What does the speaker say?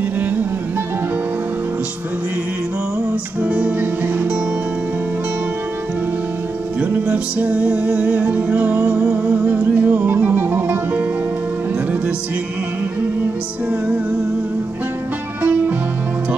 İşveli nazlı, gönlüm hep seni arıyor. Neredesin sen?